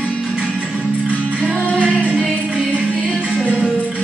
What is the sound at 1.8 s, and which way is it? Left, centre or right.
Music, left.